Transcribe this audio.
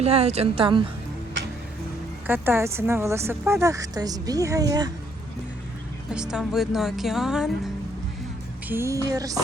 Гуляють он там, катаються на велосипедах, хтось бігає. Ось там видно океан, пірс.